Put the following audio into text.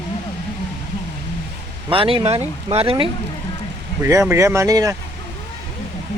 มานี่มานี่มาตรงนี้ เดี๋ยวมานี่นะ